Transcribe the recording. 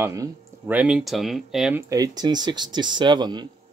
Remington M1867.